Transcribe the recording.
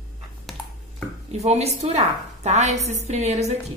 E vou misturar, tá? Esses primeiros aqui.